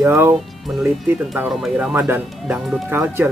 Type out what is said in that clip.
Beliau meneliti tentang Rhoma Irama dan dangdut culture.